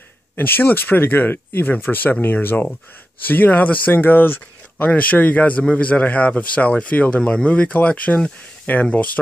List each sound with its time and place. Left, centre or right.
0.4 s a man's voice: left